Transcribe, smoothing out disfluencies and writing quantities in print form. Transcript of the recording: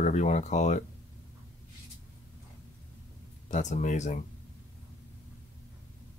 Whatever you want to call it. That's amazing.